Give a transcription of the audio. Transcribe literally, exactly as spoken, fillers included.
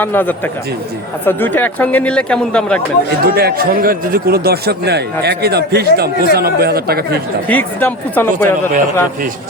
বান্ন হাজার টাকা। জি জি। আচ্ছা, দুইটা একসঙ্গে নিলে কেমন দাম রাখবেন? এই দুটো একসঙ্গে যদি কোনো দর্শক নেয়, একই দাম, ফিক্স দাম পঁচানব্বই হাজার টাকা ফিক্স দাম। ফিক্স দাম পঁচানব্বই হাজার টাকা। ফিক্স।